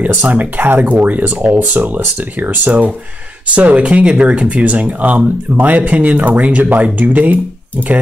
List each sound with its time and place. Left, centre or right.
0.1 s speech: right